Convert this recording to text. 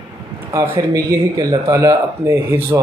आखिर में ये है कि अल्लाह ताला अपने हिफ्ज़।